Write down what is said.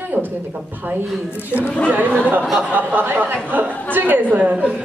취향이 어떻게 됩니까? Bisexual인지 아니면 극중에서요.